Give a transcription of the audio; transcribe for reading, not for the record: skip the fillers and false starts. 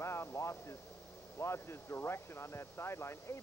Bound, lost his direction on that sideline.